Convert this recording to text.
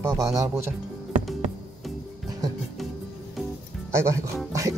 봐봐, 나 보자. 아이고 아이고 아이고.